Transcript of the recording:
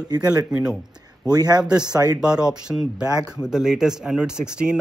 You can let me know. We have this sidebar option back with the latest Android 16.